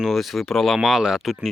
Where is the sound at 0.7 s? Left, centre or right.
Centre.